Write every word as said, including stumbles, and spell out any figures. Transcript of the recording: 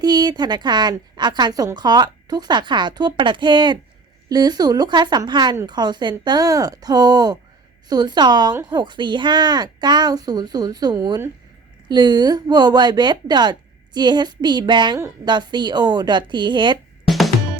ที่ธนาคารอาคารสงเคราะห์ทุกสาขาทั่วประเทศ หรือศูนย์ลูกค้าสัมพันธ์ call center โทร ศูนย์ สอง หก สี่ ห้า เก้า ศูนย์ ศูนย์ ศูนย์ หรือ ดับเบิลยู ดับเบิลยู ดับเบิลยู ดอท จี เอช บี แบงก์ ดอท ซี โอ ดอท ที เอช